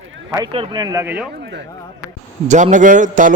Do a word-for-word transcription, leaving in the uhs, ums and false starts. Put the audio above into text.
Fighter plane લાગે છે હો. જામનગર તાલુકા.